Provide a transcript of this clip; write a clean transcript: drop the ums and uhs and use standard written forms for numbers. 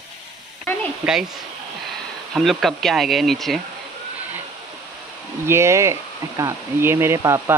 Guys हम लोग कब क्या आ गए नीचे। ये कहाँ, ये मेरे पापा।